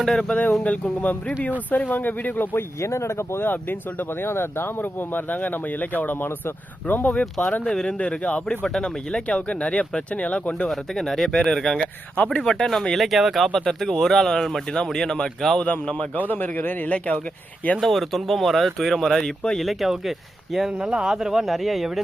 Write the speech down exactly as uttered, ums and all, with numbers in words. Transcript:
கொண்டு இருப்பது உங்கள் குங்குமம் ரிவ்யூ. சரி வாங்க, வீடியோக்குள்ள போய் என்ன நடக்க போகுது அப்படின்னு சொல்லிட்டு பார்த்தீங்கன்னா, அந்த தாமரை பூ மாதிரி தாங்க நம்ம இலக்கியாவோட மனசும் ரொம்பவே பறந்து விரிந்து இருக்கு. அப்படிப்பட்ட நம்ம இலக்கியாவுக்கு நிறைய பிரச்சனையெல்லாம் கொண்டு வரதுக்கு நிறைய பேர் இருக்காங்க. அப்படிப்பட்ட நம்ம இலக்கியாவை காப்பாற்றுறதுக்கு ஒரு ஆள் மட்டும்தான் முடியும், நம்ம கௌதம். நம்ம கௌதம் இருக்கிறது இலக்கியாவுக்கு எந்த ஒரு துன்பமும் வராது, துயரம் வராது. இப்போ இலக்கியாவுக்கு ஏன் நல்ல ஆதரவாக நிறைய எவிடன்ஸ்.